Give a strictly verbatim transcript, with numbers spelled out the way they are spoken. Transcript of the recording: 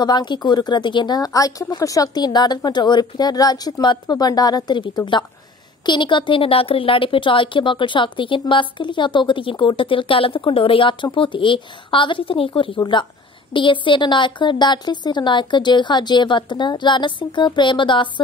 வங்கி கூறுகிறது என ஐக்கிய மக்கள் சக்தியின் நாடாளுமன்ற உறுப்பினர் ரஞ்சித் மத்தும பண்டார தெரிவித்துள்ளார். கினிகத்தேன நகரில் நடைபெற்ற ஐக்கிய மக்கள் சக்தியின் மஸ்கெலியா தொகுதியின் கூட்டத்தில் கலந்து கொண்டு உரையாற்றும் போதே அவர் இதனை கூறியுள்ளார். D S Senanayake, Dudley Senanayake, J R Jayewardene, Ranasinghe Premadasa.